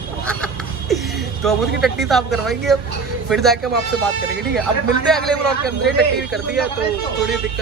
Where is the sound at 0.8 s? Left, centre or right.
Centre.